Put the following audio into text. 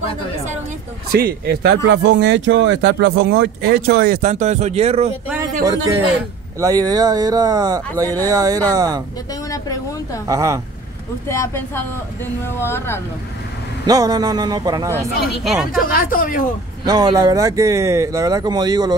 Cuando empezaron esto. Sí, está el plafón hecho, y están todos esos hierros. Porque la idea era. Yo tengo una pregunta. Ajá. ¿Usted ha pensado de nuevo agarrarlo? No, para nada. No. Mucho gasto, viejo. No, la verdad como digo, los